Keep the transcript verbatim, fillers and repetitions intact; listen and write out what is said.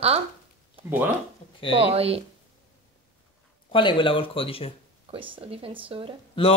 A. Buono. Ok. Poi Qual è quella col codice? Questo difensore. No.